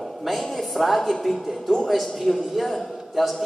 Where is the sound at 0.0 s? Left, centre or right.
Centre.